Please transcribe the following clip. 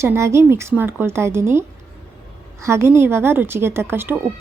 ಚೆನ್ನಾಗಿ ಮಿಕ್ಸ್ ಮಾಡ್ಕೊಳ್ತಾ ಇದ್ದೀನಿ. ಹಾಗೆಯೇ ಇವಾಗ ರುಚಿಗೆ ತಕ್ಕಷ್ಟು ಉಪ್ಪು.